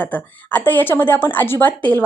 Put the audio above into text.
जातं. आता याच्यामध्ये आपण अजिबात तेल